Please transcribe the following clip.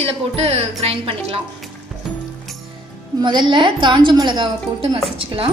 இதில் போட்டு கிரைண்ட் பண்ணிக்கலாம். முதல்ல காஞ்ச மிளகாவை போட்டு மசிச்சுக்கலாம்.